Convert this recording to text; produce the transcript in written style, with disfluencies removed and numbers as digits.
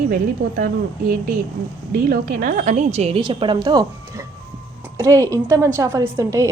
వెళ్ళిపోతాను, ఏంటి డీల్ ఓకేనా అని జేడీ చెప్పడంతో, రే ఇంత మంచి ఆఫర్ ఇస్తుంటే.